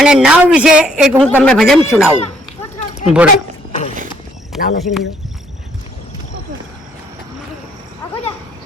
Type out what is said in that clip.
અને નાવ વિશે એક હું તમને ભજન સુનાવું. બોલો. નાવનો સીન લીધો.